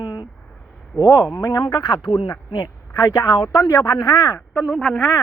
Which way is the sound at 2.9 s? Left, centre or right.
Left.